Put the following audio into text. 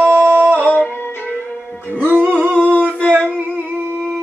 偶然。